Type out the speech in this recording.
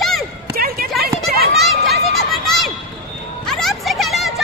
चल चल, Jersey number 9, jersey number 9, आराम से खेलो।